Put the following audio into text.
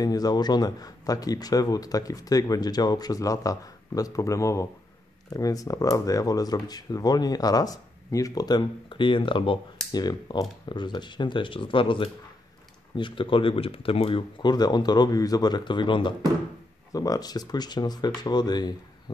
Założone. Taki przewód, taki wtyk będzie działał przez lata bezproblemowo. Tak więc naprawdę ja wolę zrobić wolniej, a raz, niż potem klient albo nie wiem, o, już jest zaciśnięte, jeszcze z dwa razy, niż ktokolwiek będzie potem mówił, kurde, on to robił i zobacz, jak to wygląda. Zobaczcie, spójrzcie na swoje przewody i